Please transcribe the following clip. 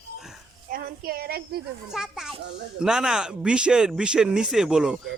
এখন কি এর এক দুই করবো? 27। না না, 20-এর নিচে বলো।